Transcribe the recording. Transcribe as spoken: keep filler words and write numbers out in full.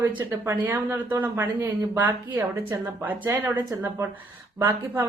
വെച്ചിട്ട് പണിയാവുന്നിടത്തോളം പണിഞ്ഞു കഴിഞ്ഞ് ബാക്കി അവിടെ ചെന്നപ്പോൾ, അച്ചായൻ അവിടെ ചെന്നപ്പോൾ ബാക്കി.